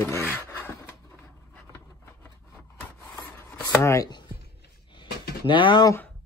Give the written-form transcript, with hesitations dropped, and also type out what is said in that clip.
All right. Now,